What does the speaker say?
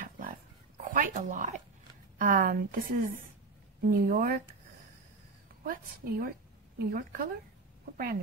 Have left quite a lot. This is New York. What? New York color? What brand?